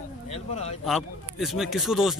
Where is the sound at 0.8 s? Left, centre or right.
Centre.